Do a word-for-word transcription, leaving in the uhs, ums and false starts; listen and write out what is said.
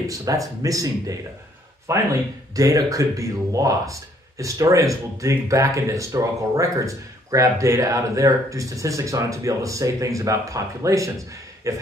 So that's missing data. Finally, data could be lost. Historians will dig back into historical records, grab data out of there, do statistics on it to be able to say things about populations. If